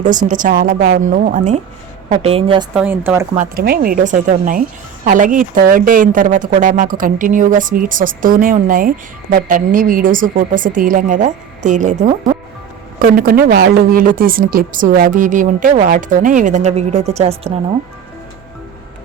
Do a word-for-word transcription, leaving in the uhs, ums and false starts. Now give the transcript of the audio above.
Videos ఉంటే చాలా బాగుండు అని. బట్ ఏం చేస్తాం, ఇంతవరకు మాత్రమే వీడియోస్ అయితే ఉన్నాయి. అలాగే ఈ థర్డ్ డే అయిన తర్వాత కూడా మాకు కంటిన్యూగా స్వీట్స్ వస్తూనే ఉన్నాయి. బట్ అన్ని వీడియోస్, ఫొటోస్ తీయలేం కదా, తీయలేదు. కొన్ని కొన్ని వాళ్ళు వీళ్ళు తీసిన క్లిప్స్ అవి ఇవి ఉంటే వాటితోనే ఈ విధంగా వీడియో అయితే చేస్తున్నాను.